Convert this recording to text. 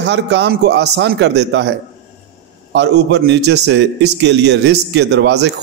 हर काम को आसान कर देता है और ऊपर नीचे से इसके लिए रिज़्क के दरवाजे।